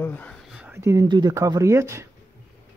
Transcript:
I didn't do the cover yet.